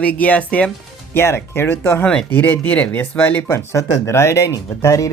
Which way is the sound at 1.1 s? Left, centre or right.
Left.